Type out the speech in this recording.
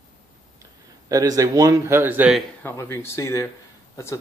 That is a I don't know if you can see there, that's a